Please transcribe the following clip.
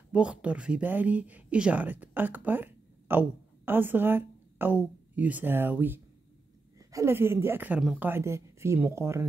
بخطر في بالي إشارة أكبر أو أصغر أو يساوي. هلا في عندي أكثر من قاعدة في مقارنة.